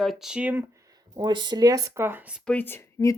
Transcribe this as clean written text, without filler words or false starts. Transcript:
Чим ось леска спиць.